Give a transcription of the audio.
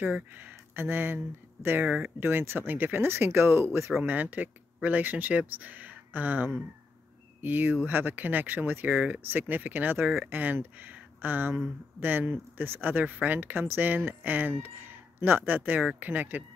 And then they're doing something different. This can go with romantic relationships. You have a connection with your significant other, and then this other friend comes in, and not that they're connected.